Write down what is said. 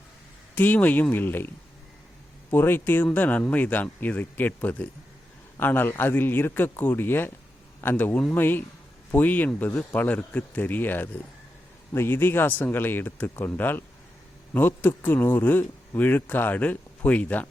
தீமையும் இல்லை. புரை தீர்ந்த நன்மைதான் இதை கேட்பது. ஆனால் அதில் இருக்கக்கூடிய அந்த உண்மை பொய் என்பது பலருக்கு தெரியாது. இந்த இதிகாசங்களை எடுத்துக்கொண்டால் 100க்கு 100 விழுக்காடு பொய் தான்.